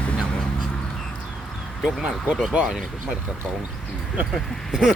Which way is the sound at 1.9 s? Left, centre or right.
Centre.